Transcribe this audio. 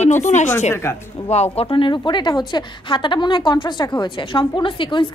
নতুন আসছে। ওয়াও, কটনের উপরে এটা হচ্ছে, হাতাটা মনে হয় কন্ট্রাস্ট রাখা হয়েছে, সম্পূর্ণ সিকোয়েন্স।